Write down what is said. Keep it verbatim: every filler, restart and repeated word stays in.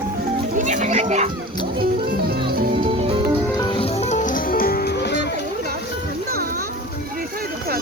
우리 사이좋게.